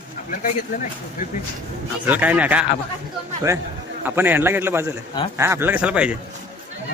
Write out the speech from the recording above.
आपल्याला काय घेतलं नाही. आपल्याला काय नाही काय होय, आपण यांना घेतलं बाजूला. काय आपल्याला कशाला पाहिजे?